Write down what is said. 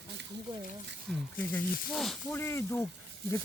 아, 좋은 거예요. 그러니까 이 뿌리도 이렇게.